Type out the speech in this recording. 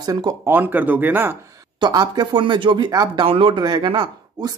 option को on कर दोगे ना, तो आपके फ़ोन में जो भी ऐप डाउनलोड रहेगा ना, उस